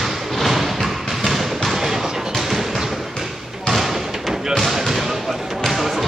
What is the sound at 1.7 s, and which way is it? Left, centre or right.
Music, centre.